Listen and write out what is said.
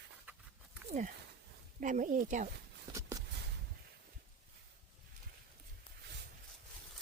น่ะ ได้มาอี้เจ้า